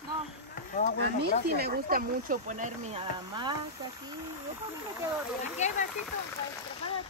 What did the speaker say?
A mí sí me gusta mucho poner mi hamaca aquí. Aquí hay vasito.